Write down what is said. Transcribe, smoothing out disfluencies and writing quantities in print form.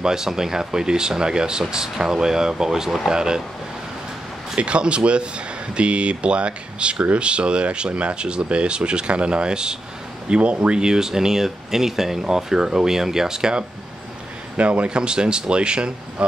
Buy something halfway decent, I guess. That's kind of the way I've always looked at it. It comes with the black screws, so that actually matches the base, which is kind of nice. You won't reuse anything off your OEM gas cap. Now, when it comes to installation,